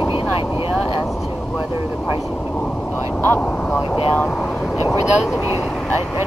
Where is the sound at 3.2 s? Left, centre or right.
Left.